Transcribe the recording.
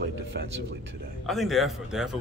Played defensively today. I think the effort.